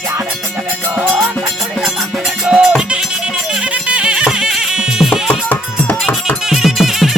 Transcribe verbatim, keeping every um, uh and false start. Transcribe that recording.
யானை செய்ய வேண்டும், கட்டுரையை பார்க்க வேண்டும்.